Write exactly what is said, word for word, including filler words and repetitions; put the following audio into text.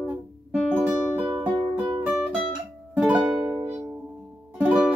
(no speech)